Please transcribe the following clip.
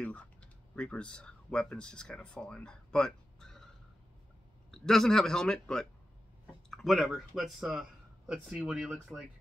Reaper's weapons just kind of falling, but doesn't have a helmet, but whatever. Let's see what he looks like.